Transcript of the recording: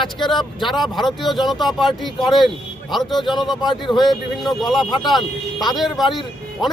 আজকেরা যারা ভারতীয় জনতা পার্টি করেন, ভারতীয় জনতা পার্টির হয়ে বিভিন্ন গলা ফাটান, তাদের বাড়ির।